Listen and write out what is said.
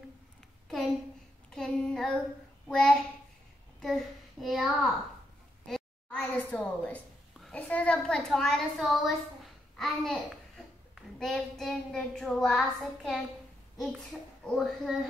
Can know where they are. Dinosaurs. This is a Peteinosaurus, and it lived in the Jurassic, and it also